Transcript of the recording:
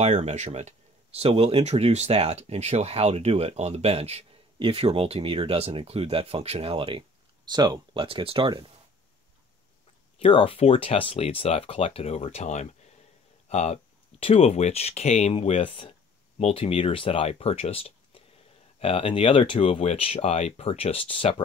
Wire measurement. So we'll introduce that and show how to do it on the bench if your multimeter doesn't include that functionality. So let's get started. Here are four test leads that I've collected over time, two of which came with multimeters that I purchased, and the other two of which I purchased separately.